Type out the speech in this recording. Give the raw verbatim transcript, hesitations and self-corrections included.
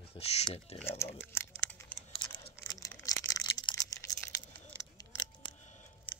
This shit, dude, I love it.